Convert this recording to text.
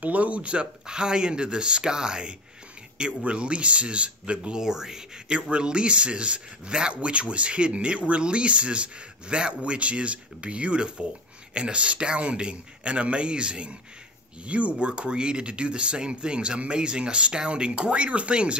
Explodes up high into the sky, it releases the glory. It releases that which was hidden. It releases that which is beautiful and astounding and amazing. You were created to do the same things, amazing, astounding, greater things.